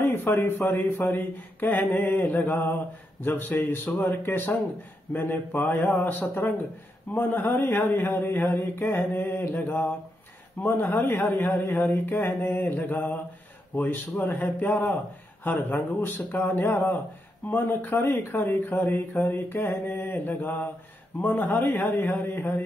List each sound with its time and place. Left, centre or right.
0.0 s a man's voice: left